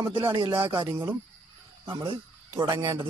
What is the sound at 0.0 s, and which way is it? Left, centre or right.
Speech, centre.